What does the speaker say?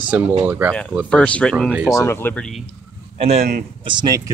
Symbol of the Graphic Liberation First written form of liberty. And then the snake.